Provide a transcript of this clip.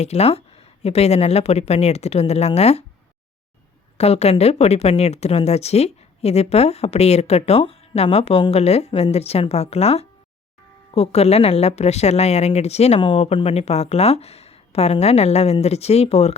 பண்ணிக்கலாம். இப்போ இதை நல்லா பொடி பண்ணி எடுத்துகிட்டு வந்துடலாங்க. கல்கண்டு பொடி பண்ணி எடுத்துகிட்டு வந்தாச்சு. இது இப்போ அப்படியே இருக்கட்டும். நம்ம பொங்கல் வெந்துருச்சான்னு பார்க்கலாம். குக்கரில் நல்லா ப்ரெஷர்லாம் இறங்கிடுச்சு. நம்ம ஓப்பன் பண்ணி பார்க்கலாம். பாருங்கள், நல்லா வெந்துடுச்சு. இப்போ ஒரு